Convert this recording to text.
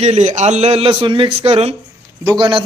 केली आलं लसूण मिक्स करून दुकानात.